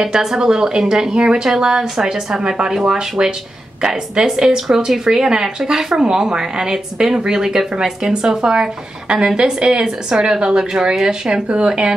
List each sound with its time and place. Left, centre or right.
0.0 s a woman's voice: centre